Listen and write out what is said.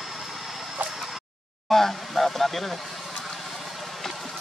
បាទដាក់តាទៀតទេ។